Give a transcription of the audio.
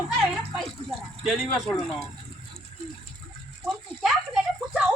உட்கார வேணா பைப்பு சொல்றேன். தெளிவா சொல்லணும். கொஞ்சம் கேட்டு கேட்டு புடிச்சா.